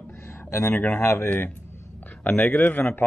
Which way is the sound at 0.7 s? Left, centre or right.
Left.